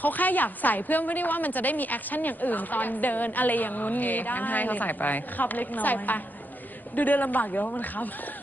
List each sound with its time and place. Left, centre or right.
0.0 s a woman's voice: left